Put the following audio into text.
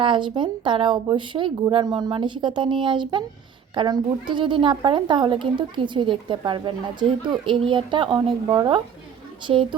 আসবেন তারা অবশ্যই ঘোরার মন মানসিকতা নিয়ে আসবেন, কারণ ঘুরতে যদি না পারেন তাহলে কিন্তু কিছুই দেখতে পারবেন না। যেহেতু এরিয়াটা অনেক বড়, সেহেতু।